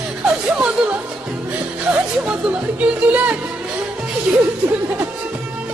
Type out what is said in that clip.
Acımadılar, acımadılar, güldüler, güldüler.